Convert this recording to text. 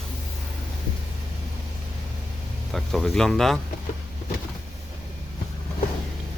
Tak to wygląda.